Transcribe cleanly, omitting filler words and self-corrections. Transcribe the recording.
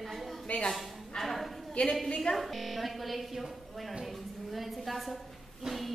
Venga, ¿quién explica? En el colegio, bueno, en el instituto en este caso, y